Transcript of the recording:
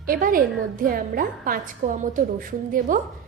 এবার এর মধ্যে আমরা 5 কোয়া মতো রসুন দেব।